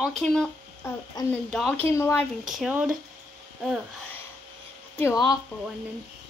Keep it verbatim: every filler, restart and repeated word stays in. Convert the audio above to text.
Came up, uh, and the dog came alive and killed. Ugh, I feel awful. And then.